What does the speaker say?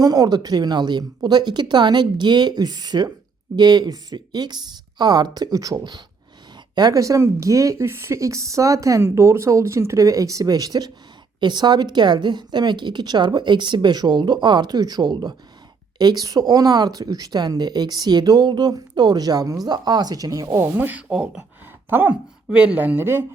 Orada türevini alayım. Bu da 2 tane g üssü x artı 3 olur. Arkadaşlarım, g üssü x zaten doğrusal olduğu için türevi eksi 5'tir. Sabit geldi. Demek ki 2 çarpı eksi 5 oldu. Artı 3 oldu. Eksi 10 artı 3'ten de eksi 7 oldu. Doğru cevabımız da A seçeneği olmuş oldu. Tamam. Verilenleri.